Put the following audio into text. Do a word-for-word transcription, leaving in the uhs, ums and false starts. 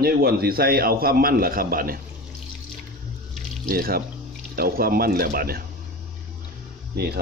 ยายอ้วนสิใส่เอาความมันล่ะครับบาดนี้ นี่ครับเอาความมันแล้วบาดนี้ นี่ครับ